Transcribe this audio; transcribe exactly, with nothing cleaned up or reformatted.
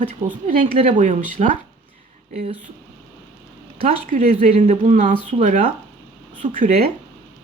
Olsun diye renklere boyamışlar. E, su, taş küre üzerinde bulunan sulara su küre.